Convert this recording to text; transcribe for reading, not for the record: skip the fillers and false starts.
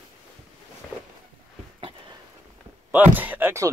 But actually